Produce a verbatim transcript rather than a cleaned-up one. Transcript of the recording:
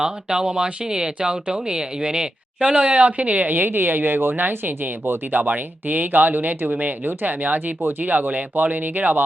တောင်ပေါ်မှာရှိနေတဲ့ကျောက်တုံးတွေရဲ့အရွယ်နဲ့လှော်လှော်ရရဖြစ်နေတဲ့အရိပ်တွေရဲ့အရွယ်ကိုနှိုင်းယှဉ်ကြည့်ရင်ပိုသိသာပါတယ်။ဒီအရိပ်ကလူနဲ့တူပေမဲ့လူထက်အများကြီးပိုကြီးတာကိုလည်းပေါ်လွင်နေကြတာပါ။